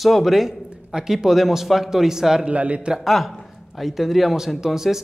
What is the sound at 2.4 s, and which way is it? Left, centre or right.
Speech, right.